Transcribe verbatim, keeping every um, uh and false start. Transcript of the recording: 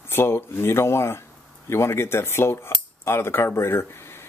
Float, and you don't wanna, you wanna get that float out of the carburetor.